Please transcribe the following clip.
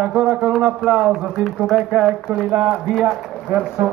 Ancora con un applauso, Team Qhubeka, eccoli là, via verso